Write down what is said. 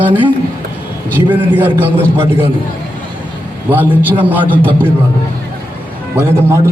కానీ జీవన్ రెడ్డి గారి కాంగ్రెస్ పార్టీ కానీ వాళ్ళు ఇచ్చిన మాటలు తప్పిన వాళ్ళు మాటలు.